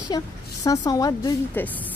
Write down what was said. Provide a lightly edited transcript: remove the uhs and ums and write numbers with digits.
500 watts de vitesse.